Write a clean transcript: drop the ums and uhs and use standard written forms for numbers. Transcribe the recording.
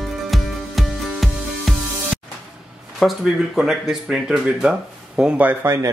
First we will connect this printer with the home Wi-Fi network.